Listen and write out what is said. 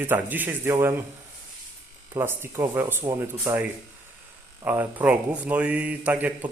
I tak, dzisiaj zdjąłem plastikowe osłony tutaj progów. No i tak jak